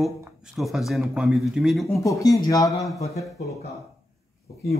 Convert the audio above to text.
Estou fazendo com amido de milho, um pouquinho de água, vou até colocar um pouquinho.